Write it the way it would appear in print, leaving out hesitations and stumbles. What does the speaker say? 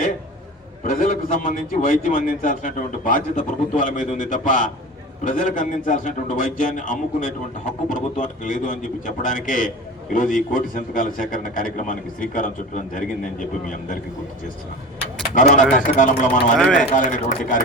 ప్రజలకు సంబంధించి వైద్యం అందించాల్సినటువంటి బాధ్యత ప్రభుత్వాల మీద ఉంది తప్ప ప్రజలకు అందించాల్సినటువంటి వైద్యాన్ని అమ్ముకునేటువంటి హక్కు ప్రభుత్వానికి లేదు అని చెప్పి చెప్పడానికే ఈరోజు ఈ కోటి సంతకాల సేకరణ కార్యక్రమానికి శ్రీకారం చుట్టడం జరిగిందని చెప్పి మీ అందరికీ గుర్తు చేస్తున్నాను. కరోనా కష్టకాలంలో మనం అనేక రకాలైనటువంటి